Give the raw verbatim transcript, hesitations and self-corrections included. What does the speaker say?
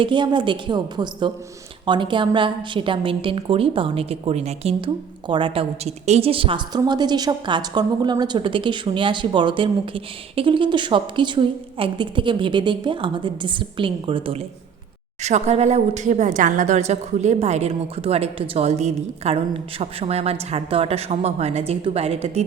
থেকেই আমরা দেখে অভ্যস্ত। অনেকে আমরা সেটা মেনটেন করি বা অনেকে করি না, কিন্তু করাটা উচিত। এই যে শাস্ত্রমতে যেসব কাজকর্মগুলো আমরা ছোটো থেকেই শুনে আসি বড়দের মুখে, এগুলো কিন্তু সব কিছুই একদিক থেকে ভেবে দেখবে আমাদের ডিসিপ্লিন করে তোলে। সকালবেলা উঠে বা জানলা দরজা খুলে বাইরের মুখদুয়ারে একটু জল দিয়ে দিই, কারণ সবসময় আমার ঝাড় দেওয়াটা সম্ভব হয় না, যেহেতু বাইরেটা।